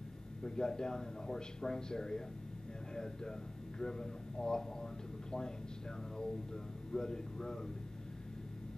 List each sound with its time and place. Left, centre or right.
0.4 s a man's voice: left
6.1 s a man's voice: left